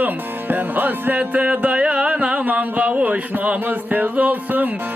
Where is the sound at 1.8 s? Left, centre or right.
Right.